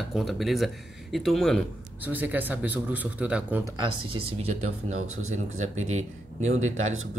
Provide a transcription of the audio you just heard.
Conta, beleza? Então, mano, se você quer saber sobre o sorteio da conta, assiste esse vídeo até o final. Se você não quiser perder nenhum detalhe sobre